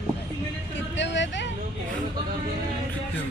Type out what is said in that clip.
कितने हुए बे?